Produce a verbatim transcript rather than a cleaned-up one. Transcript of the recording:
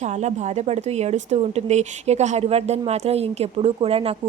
చాలా బాధపడుతూ ఏడుస్తూ ఉంటుంది. ఇక హరివర్ధన్ మాత్రం ఇంకెప్పుడు కూడా నాకు.